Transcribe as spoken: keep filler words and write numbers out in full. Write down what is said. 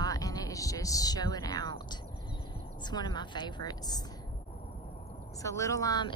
And it is just showing out. It's one of my favorites. So Little Lime.